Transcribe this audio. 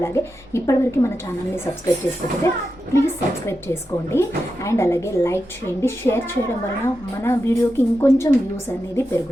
అలాగే ఇప్పటివరకు మన ఛానల్ని సబ్స్క్రైబ్ చేసుకోకపోతే ప్లీజ్ సబ్స్క్రైబ్ చేసుకోండి. అండ్ అలాగే లైక్ చేయండి. షేర్ చేయడం వలన మన వీడియోకి ఇంకొంచెం వ్యూస్ అనేది పెరుగుతుంది.